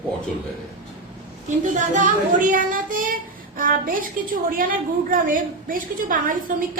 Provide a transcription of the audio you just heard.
অচল হয়ে যাচ্ছে। কিন্তু দাদা, হরিয়ানাতে বেশ কিছু, হরিয়ানার গুরুগ্রামে বেশ কিছু বাঙালি শ্রমিককে